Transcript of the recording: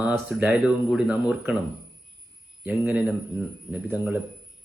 ഡയലോഗും കൂടി നാം ഓർക്കണം. എങ്ങനെ നബി തങ്ങളെ